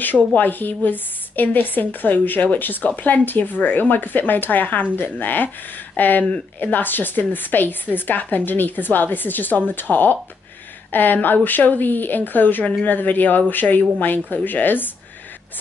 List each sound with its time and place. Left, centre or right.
0.0 s a woman's voice: left